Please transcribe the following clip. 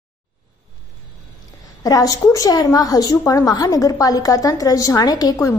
રાજકોટ શહેરમાં હજુ પણ મહાનગરપાલિકા તંત્ર જાણે કે કોઈ